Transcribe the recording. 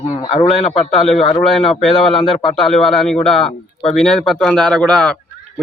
అర్హులైన పట్టాలు, అర్హులైన పేదవాళ్ళందరూ పట్టాలు ఇవ్వాలని కూడా ఒక వినతి పత్రం ద్వారా కూడా.